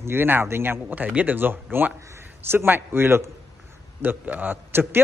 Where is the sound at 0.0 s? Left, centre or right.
Right.